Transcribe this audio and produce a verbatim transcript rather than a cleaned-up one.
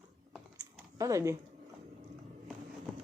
อร่อยดี